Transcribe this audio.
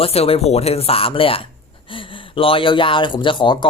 เซลไปโผล่ turn 3เลยอะ รอยาวๆเลยผมจะขอก